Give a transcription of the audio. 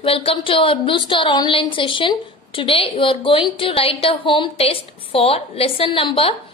Welcome to our Bluestar online session. Today you are going to write a home test for lesson number